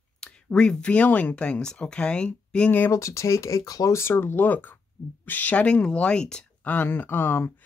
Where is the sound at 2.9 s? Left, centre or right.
Left.